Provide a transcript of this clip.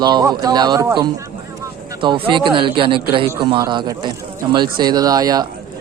അള്ളാഹു എല്ലാവർക്കും തൗഫീഖ് നൽകി അനുഗ്രഹിക്കുമാറാകട്ടെ. നമ്മൾ ചെയ്തതായ